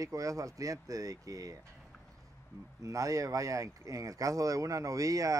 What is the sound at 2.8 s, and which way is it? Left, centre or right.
Speech, right.